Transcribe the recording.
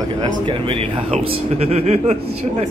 That's getting really loud.